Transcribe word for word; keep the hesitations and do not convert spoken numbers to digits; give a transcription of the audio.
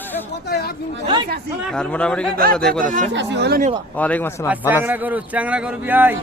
আর মোটামুটি কিন্তু আমরা দেখবো দর্শক। ওয়ালাইকুম আসসালাম, ভালো আছেন? চ্যাংড়া গরু, চ্যাংড়া গরু বিয়াই।